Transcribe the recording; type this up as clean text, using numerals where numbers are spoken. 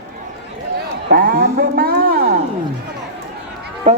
ตามลงมา